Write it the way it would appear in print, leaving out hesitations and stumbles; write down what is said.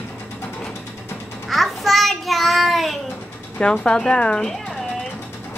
I'll fall down. Don't fall down.